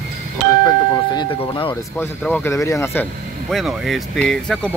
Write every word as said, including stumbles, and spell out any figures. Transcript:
Con respecto con los tenientes gobernadores, ¿cuál es el trabajo que deberían hacer? Bueno, este, se ha convocado.